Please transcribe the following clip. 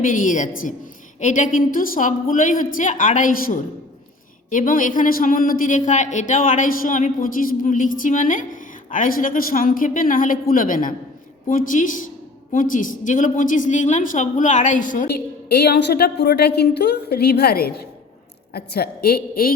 বেরিয়ে যাচ্ছে। এটা কিন্তু সবগুলোই হচ্ছে 250-র। এবং এখানে সমোন্নতি রেখা, এটাও 250। আমি 25 লিখছি মানে 250টাকে সংক্ষেপে, না হলে কুলোবে না। 25 25, যেগুলো 25 লিখলাম সবগুলো 250। এই অংশটা পুরোটা কিন্তু রিভারের। আচ্ছা, এই।